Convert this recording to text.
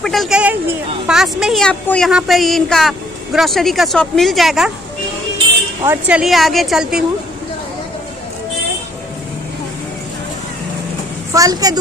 Hospital के पास में ही आपको यहाँ पर इनका ग्रोसरी का शॉप मिल जाएगा। और चलिए आगे चलती हूँ। फल के।